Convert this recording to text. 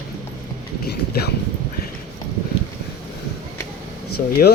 Kingdom. So yun.